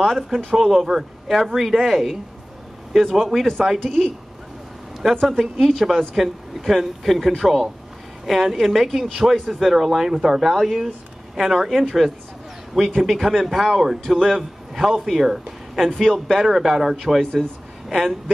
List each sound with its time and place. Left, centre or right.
0.0 s speech: centre
3.8 s speech: centre
5.9 s speech: centre
17.2 s speech: centre
17.8 s speech: centre